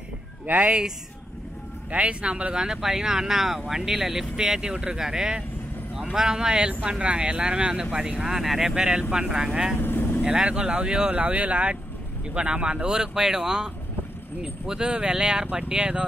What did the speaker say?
Guys நம்மளுக்கு வந்து பார்த்தீங்கன்னா அண்ணா வண்டியில் லிஃப்ட் ஏற்றி விட்ருக்காரு. ரொம்ப ரொம்ப ஹெல்ப் பண்ணுறாங்க எல்லாருமே. வந்து பார்த்தீங்கன்னா நிறைய பேர் ஹெல்ப் பண்ணுறாங்க. எல்லாருக்கும் love you, love you lot. இப்போ நம்ம அந்த ஊருக்கு போயிடுவோம். புது வெள்ளையார்பட்டியே ஏதோ.